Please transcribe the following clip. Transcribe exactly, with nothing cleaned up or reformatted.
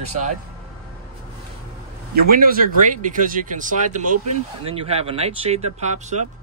Side. Your windows are great because you can slide them open and then you have a nightshade that pops up.